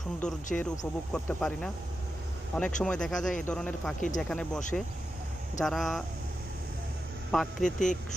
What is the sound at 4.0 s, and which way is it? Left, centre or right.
Speech, left.